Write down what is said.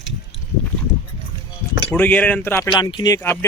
पुढे गेल्यानंतर आपल्याला आणखीन एक अपडेट.